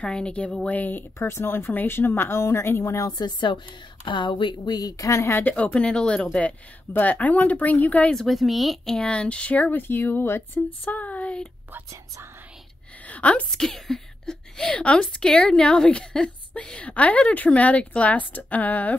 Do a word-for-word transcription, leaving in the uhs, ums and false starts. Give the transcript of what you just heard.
Trying to give away personal information of my own or anyone else's, so uh, we, we kind of had to open it a little bit. But I wanted to bring you guys with me and share with you what's inside. What's inside? I'm scared. I'm scared now because I had a traumatic last uh,